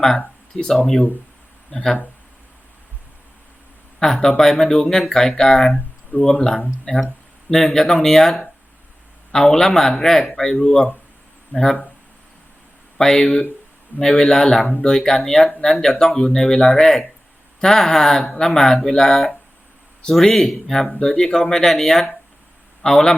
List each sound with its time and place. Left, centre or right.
0.5 s speech: centre
4.0 s speech: centre
5.7 s a sound: left
6.9 s speech: centre
7.5 s speech: centre
13.0 s speech: centre
14.7 s speech: centre